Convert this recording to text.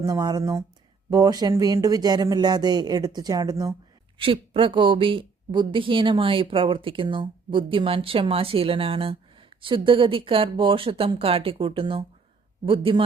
മാറുന്നു. ഭോഷൻ വീണ്ടു വിചാരമില്ലാതെ എടുത്തു ചാടുന്നു. ക്ഷിപ്രകോപി ബുദ്ധിഹീനമായി പ്രവർത്തിക്കുന്നു. ബുദ്ധിമാൻ ക്ഷമാശീലനാണ്. ശുദ്ധഗതിക്കാർ ഭോഷത്വം കാട്ടിക്കൂട്ടുന്നു. ബുദ്ധിമാൻ.